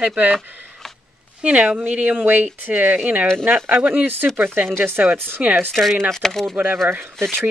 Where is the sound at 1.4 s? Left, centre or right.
Right.